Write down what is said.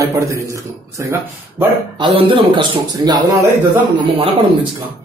வாய்ப்பாடு தெரிஞ்சிருக்கணும், சரிங்களா? பட் அது வந்து நமக்கு கஷ்டம், சரிங்களா? அதனால இதை தான் நம்ம மனப்பாடம் வச்சுக்கலாம்.